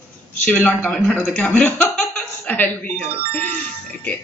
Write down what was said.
She will not come in front of the camera. I'll be here. Okay.